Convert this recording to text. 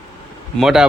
મોટા.